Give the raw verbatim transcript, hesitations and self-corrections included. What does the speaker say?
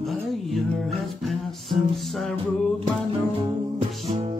A year has passed since I wrote my notes.